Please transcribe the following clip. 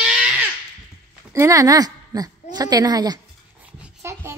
Nè nè nè, nè, sao tên là gì?